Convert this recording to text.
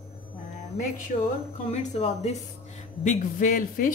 Make sure comments about this big whale fish.